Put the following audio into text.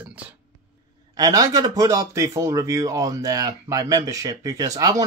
And I'm gonna put up the full review on my membership because I want